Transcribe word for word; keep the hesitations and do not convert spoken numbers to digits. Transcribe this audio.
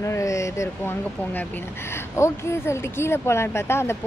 இன்னொரு இது இருக்கும், அங்கே போங்க அப்படின்னு. ஓகே சொல்லிட்டு கீழே போகலான்னு பார்த்தா அந்த.